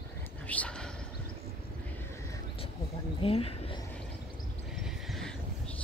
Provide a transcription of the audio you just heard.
There's a tall one there.